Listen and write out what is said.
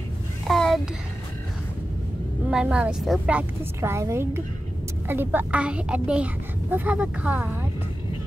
And my mom is still practice driving, and they both have a card.